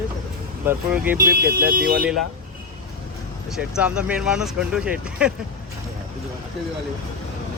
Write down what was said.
भरपूर गिफ्ट बिफ्ट घेतल्या दिवाळीला. शेटचा आमचा मेन माणूस खंडू शेट.